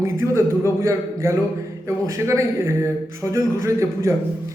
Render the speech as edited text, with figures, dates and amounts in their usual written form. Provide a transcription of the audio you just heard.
ইতিমধ্যে দুর্গাপূজার গেল এবং সেখানেই সজল ঘোষের যে পূজা।